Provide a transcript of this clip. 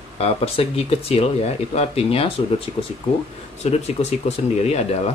Persegi kecil ya, itu artinya sudut siku-siku. Sudut siku-siku sendiri adalah